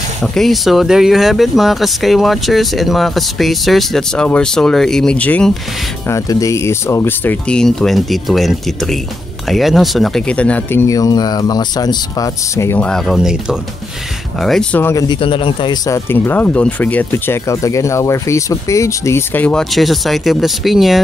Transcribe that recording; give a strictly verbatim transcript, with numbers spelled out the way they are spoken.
Okay, so there you have it, mga ka-Skywatchers and mga ka-Spacers. That's our solar imaging. Uh, today is August thirteenth, twenty twenty-three. Ayan, no? So nakikita natin yung uh, mga sunspots ngayong araw na ito. Alright, so hanggang dito na lang tayo sa ating vlog. Don't forget to check out again our Facebook page, the Skywatcher Society of Las Piñas.